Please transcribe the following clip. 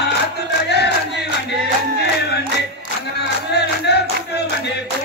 ஆத்துலயே அஞ்சு வண்டி அஞ்சு வண்டி, அங்க அதுல ரெண்டு கூட்டு வண்டி.